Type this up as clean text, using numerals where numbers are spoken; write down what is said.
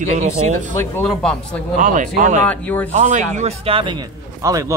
Yeah, you see the little bumps, like little bumps. You're not, you were Ale, you were stabbing it. Ale, look.